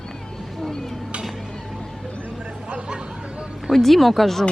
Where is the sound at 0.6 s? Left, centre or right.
Centre.